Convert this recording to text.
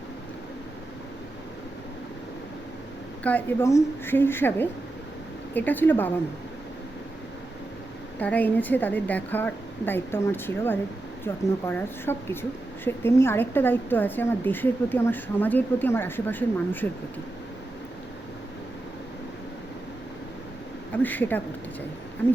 এবং সেই হিসাবে এটা ছিল বাবা মা, তারা এনেছে, তাদের দেখার দায়িত্ব আমার ছিল, বা যত্ন করার সব কিছু। তেমনি আরেকটা দায়িত্ব আছে আমার দেশের প্রতি, আমার সমাজের প্রতি, আমার আশেপাশের মানুষের প্রতি। আমি সেটা করতে চাই। আমি।